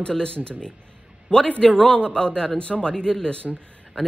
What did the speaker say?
To listen to me? What if they're wrong about that and somebody did listen and